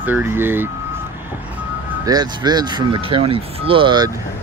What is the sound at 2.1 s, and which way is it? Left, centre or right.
Speech, centre.